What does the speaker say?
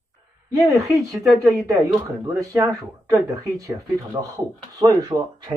因为黑棋在这一带有很多的先手，这里的黑棋非常的厚，所以说陈。